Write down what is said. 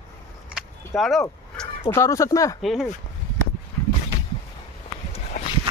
उतारो। उतारो सच में?